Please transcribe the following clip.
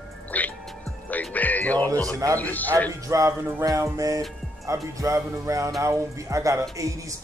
Like man, yo, listen, I be driving around, man. I be driving around. I won't be. I got an 80s.